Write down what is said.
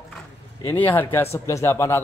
Ini harga 11.800.